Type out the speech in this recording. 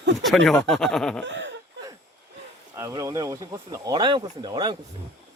전혀. 아, 우리 오늘 오신 코스는 어라연 코스인데, 어라연 코스.